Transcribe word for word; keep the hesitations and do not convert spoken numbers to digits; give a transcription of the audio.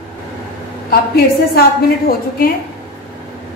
अब फिर से सात मिनट हो चुके हैं।